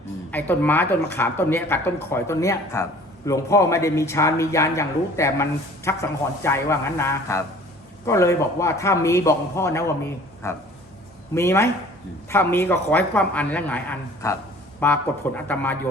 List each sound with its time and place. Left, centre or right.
0.3 s speech: centre